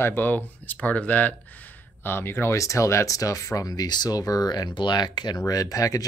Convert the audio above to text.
Taibo is part of that. You can always tell that stuff from the silver and black and red packaging.